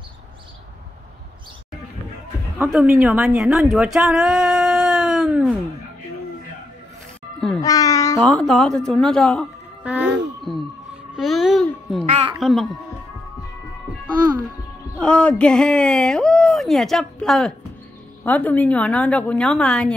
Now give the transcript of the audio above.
Ob tug me nyuam mas nyiam noj ncuav tshaj na. Tod, tod, tus nó cho. Ok, nyiam tshaj plaws. Ob tug me nyuam no nrog kuv nyob mas nyiam.